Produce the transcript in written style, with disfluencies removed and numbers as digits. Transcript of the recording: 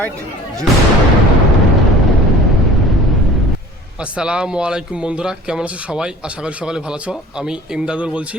আসসালামু আলাইকুম বন্ধুরা, কেমন আছো সবাই? আশা করি সকলে ভালো আছো। আমি ইমদাদুল বলছি।